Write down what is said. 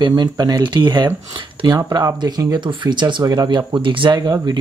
Payment penalty है। तो यहाँ पर आप देखेंगे तो फीचर्स वगैरह भी आपको दिख जाएगा। वीडियो।